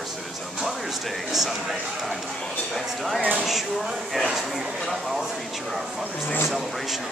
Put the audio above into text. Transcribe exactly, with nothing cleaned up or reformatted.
It is a Mother's Day Sunday kind of look. That's Diane Schuur as we open up our feature, our Mother's Day celebration.